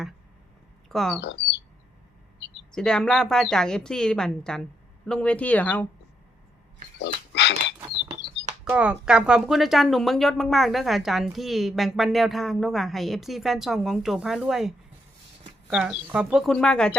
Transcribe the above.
ก็สิได้อำลาพาจากเอฟซีที่บ้านอาจารย์ ลงเวทีเหรอเฮา ครับ ก็กราบขอบคุณอาจารย์หนุ่มเมืองยศมากๆ เด้อค่ะอาจารย์ที่แบ่งปันแนวทางเนาะค่ะ ให้เอฟซีแฟนช่องของโจพารวย ก็ขอบพระคุณมากค่ะอาจารย์